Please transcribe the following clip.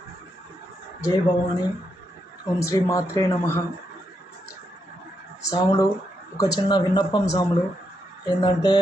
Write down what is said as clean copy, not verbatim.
జై భవానీ, ఓం శ్రీ మాత్రే నమః. సాములు, ఒక చిన్న విన్నపం సాములు, ఏంటంటే.